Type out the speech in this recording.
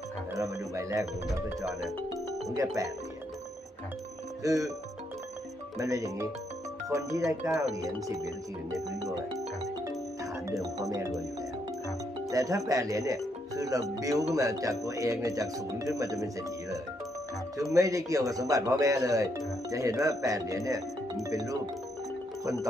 ครับ แล้วเรามาดูใบแรกของดรจอห์นนะผมแค่8เหรียญ ครับ คือมันเป็นอย่างนี้ คนที่ได้9เหรียญ10เหรียญ10เหรียญในพื้นดวงอะ ครับ ฐานเดิมพ่อแม่รวยอยู่แล้ว ครับ แต่ถ้า8เหรียญเนี่ยคือเราบิ้วขึ้นมาจากตัวเองเนี่ยจากศูนย์ขึ้นมาจะเป็นเศรษฐีเลย ครับ คือไม่ได้เกี่ยวกับสมบัติพ่อแม่เลย ครับ จะเห็นว่า8เหรียญเนี่ยมันเป็นรูปคน